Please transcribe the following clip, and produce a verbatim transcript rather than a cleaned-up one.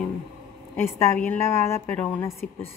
Está bien lavada, pero aún así pues.